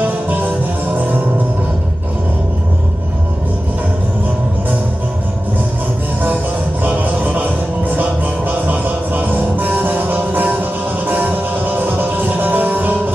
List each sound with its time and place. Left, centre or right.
6.8 s music: right